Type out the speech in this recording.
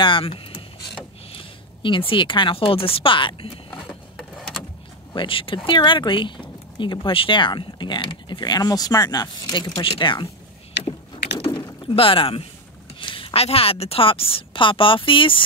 You can see it kind of holds a spot, which could theoretically, you could push down. Again, if your animal's smart enough, they could push it down. But I've had the tops pop off these.